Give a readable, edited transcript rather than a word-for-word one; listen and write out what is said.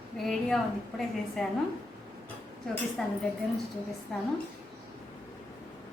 వేడిగా ఉంది, ఇప్పుడే చేశాను. చూపిస్తాను, దగ్గర నుంచి చూపిస్తాను.